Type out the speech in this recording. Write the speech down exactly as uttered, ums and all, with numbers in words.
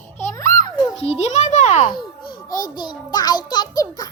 কি দিয়ে মারবা? এই যে।